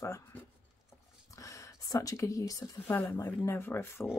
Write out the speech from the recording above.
Such a good use of the vellum. I would never have thought.